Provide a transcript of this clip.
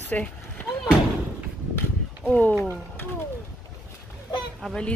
Oh. Aber.